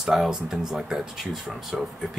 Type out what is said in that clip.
styles and things like that to choose from. So if